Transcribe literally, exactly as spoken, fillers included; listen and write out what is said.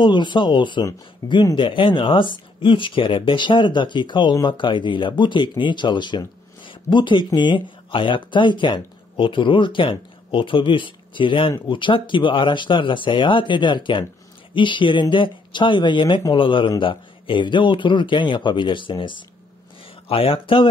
Olursa olsun günde en az üç kere beşer dakika olmak kaydıyla bu tekniği çalışın. Bu tekniği ayaktayken, otururken, otobüs, tren, uçak gibi araçlarla seyahat ederken, iş yerinde çay ve yemek molalarında, evde otururken yapabilirsiniz. Ayakta ve